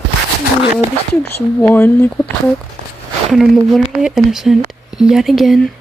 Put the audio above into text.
Bro, this dude just won. Like, what the heck? And I'm literally innocent yet again.